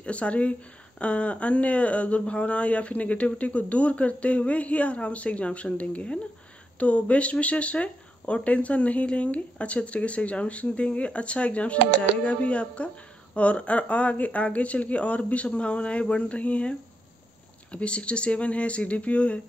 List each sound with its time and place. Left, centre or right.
0.0 s speech: left